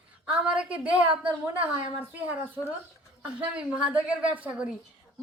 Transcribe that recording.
আমার কি দেহে আপনার মনে হয় আমার চেহারা সুরত আর আমি মাদকের ব্যবসা করি?